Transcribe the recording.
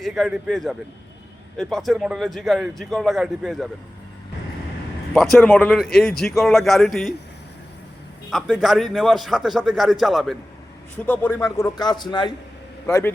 এই গাড়িটি পেয়ে যাবেন। এই 5-এর মডেলের জি করলা গাড়িটি পেয়ে যাবেন। 5-এর মডেলের এই জি করলা গাড়িটি আপনি গাড়ি নেওয়ার সাথে সাথে গাড়ি চালাবেন, সুতো পরিমাণ কোনো কাজ নাই। প্রাইভেট।